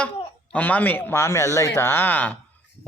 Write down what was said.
ಮಾಮಿ ಮಾಮಿ ಅಲ್ಲೈತಾ?